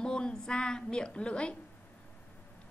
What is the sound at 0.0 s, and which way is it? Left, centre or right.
A woman's voice, centre.